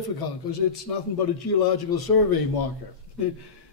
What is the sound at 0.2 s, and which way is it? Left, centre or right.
Speech, left.